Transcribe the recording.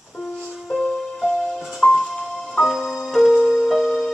(no speech)